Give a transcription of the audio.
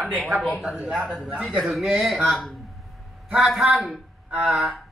เด็กครับผม จะถึงแล้วจะถึงแล้ว ที่จะถึงนี้ ถ้าท่าน